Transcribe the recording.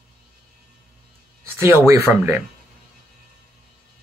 Stay away from them.